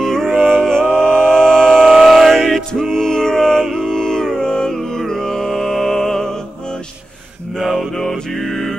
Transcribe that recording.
Tooralai, tooraloo, hush. Now don't you